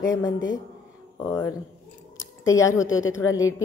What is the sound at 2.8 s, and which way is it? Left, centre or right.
Speech, left.